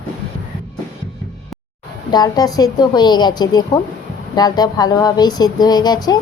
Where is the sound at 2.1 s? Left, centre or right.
Centre.